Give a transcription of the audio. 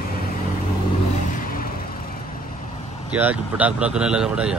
क्या आज पटाख पटाख करने लगा पड़ा यार।